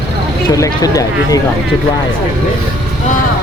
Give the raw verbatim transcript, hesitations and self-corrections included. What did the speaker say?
ชุดเล็กชุดใหญ่ที่นี่ก่อนชุดไหว้